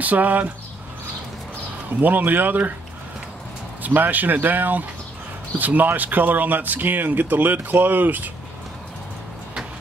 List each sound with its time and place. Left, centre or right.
0.0 s speech: right
2.0 s speech: right
3.8 s speech: right